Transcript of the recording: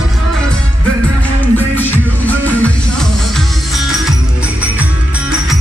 Dedem 15 yıldır bekar.